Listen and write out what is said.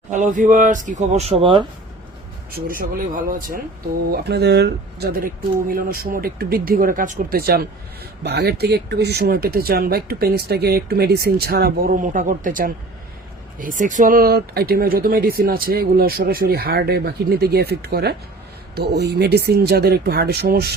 Hello viewers, কি খবর সবার? আশা করি সকলেই ভালো আছেন। তো আপনাদের যাদের একটু মিলানোর সময়টা একটু বৃদ্ধি করে কাজ করতে চান, বা আগের থেকে একটু বেশি সময় পেতে চান, বা একটু পেনিসটাকে একটু মেডিসিন ছাড়া বড় মোটা করতে চান, এই সেক্সুয়াল আইটেমে যত মেডিসিন আছে এগুলো সরাসরি হার্টে বা কিডনিতে গিয়ে এফেক্ট করে। তো ওই মেডিসিন যাদের একটু হার্টের সমস্যা।